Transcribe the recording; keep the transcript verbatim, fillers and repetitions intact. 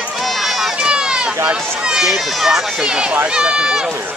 The guy gave the clock signal five seconds earlier.